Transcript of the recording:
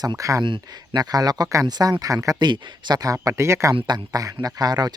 สำคัญนะคะ แล้วก็การสร้างฐานคติสถาปัตยกรรมต่างๆนะคะ เราจะ